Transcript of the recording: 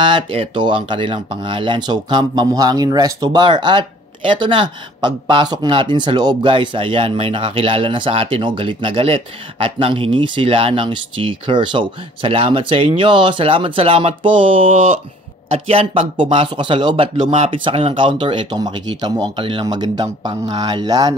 At ito ang kanilang pangalan. So, Camp Mamuhangin Resto Bar. At eto na, pagpasok natin sa loob guys, ayan, may nakakilala na sa atin, no? Galit na galit. At nanghingi sila ng sticker. So, salamat sa inyo. Salamat, salamat po. At yan, pag pumasok ka sa loob at lumapit sa kanilang counter, etong makikita mo ang kanilang magandang pangalan.